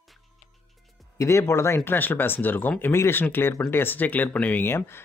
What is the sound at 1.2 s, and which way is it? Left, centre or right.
Speech, left.